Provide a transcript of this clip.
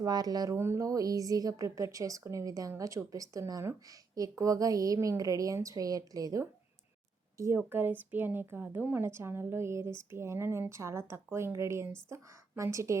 వాళ్ళ రూమ్లో ఈజీగా ప్రిపేర్ చేసుకునే విధంగా చూపిస్తున్నాను. ఎక్కువగా ఏం ఇంగ్రీడియంట్స్ వేయట్లేదు. ఈ ఒక్క రెసిపీ అనే కాదు, మన ఛానల్లో ఏ రెసిపీ అయినా నేను చాలా తక్కువ ఇంగ్రీడియంట్స్తో మంచి.